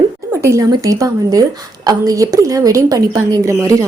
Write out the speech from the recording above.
அது மட்டும் இல்லாமல் தீபா வந்து அவங்க எப்படிலாம் வெட்டிங் பண்ணிப்பாங்கங்கிற மாதிரி.